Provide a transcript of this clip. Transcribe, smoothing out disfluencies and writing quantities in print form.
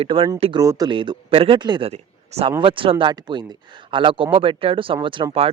ఎటువంటి గ్రోత్ లేదు, పెరగట్లేదు. అది సంవత్సరం దాటిపోయింది. అలా కొమ్మ పెట్టాడు, సంవత్సరం పాటు.